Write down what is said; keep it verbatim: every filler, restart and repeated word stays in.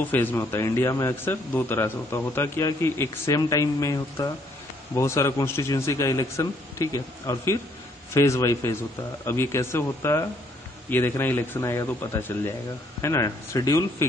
Phase में होता है। इंडिया में अक्सर दो तरह से होता है। होता क्या कि एक सेम टाइम में होता बहुत सारा कॉन्स्टिट्यूंसी का इलेक्शन, ठीक है, और फिर phase by phase होता है। अब ये कैसे होता है ये देखना, इलेक्शन आएगा तो पता चल जाएगा, है ना। शेड्यूल।